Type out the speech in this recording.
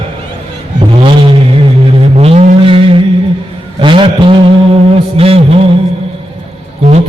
ভাইয়ের মায়ের এত স্নেহ।